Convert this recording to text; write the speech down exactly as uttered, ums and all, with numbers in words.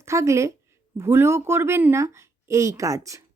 থাকলে ভুলেও করবেন না এই কাজ।